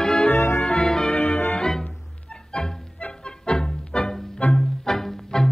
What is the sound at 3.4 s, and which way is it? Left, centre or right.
Music, left.